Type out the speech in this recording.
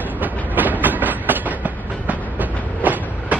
(no speech)